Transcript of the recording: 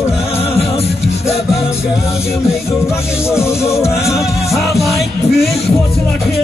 Round. That bottom girls, you make the rockin' world go round. I like big butts and I can't.